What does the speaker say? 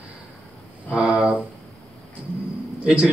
Эти